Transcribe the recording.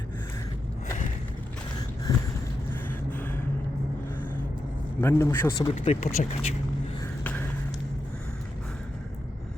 Będę musiał sobie tutaj poczekać.